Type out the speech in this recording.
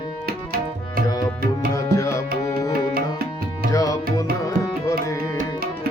যাব না, যাব না, যাব না ঘরে।